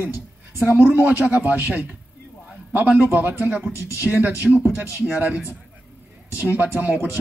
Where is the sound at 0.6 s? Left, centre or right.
Right.